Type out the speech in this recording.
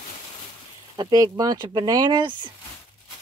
A big bunch of bananas.